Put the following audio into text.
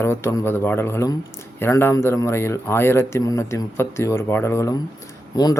69 பாடல்களும், இரண்டாம் திருமுறையில் 1331 பாடல்களும், மூன்றாம்.